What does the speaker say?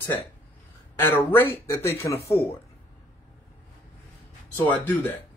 Tech at a rate that they can afford. So I do that.